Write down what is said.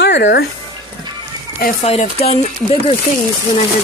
Smarter if I'd have done bigger things when I had.